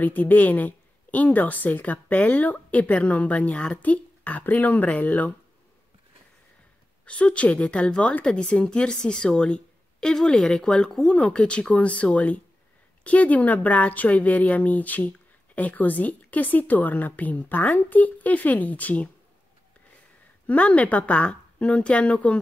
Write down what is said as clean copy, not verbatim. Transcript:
Bene, indossa il cappello e per non bagnarti apri l'ombrello. Succede talvolta di sentirsi soli e volere qualcuno che ci consoli. Chiedi un abbraccio ai veri amici, è così che si torna pimpanti e felici. Mamma e papà non ti hanno comprato.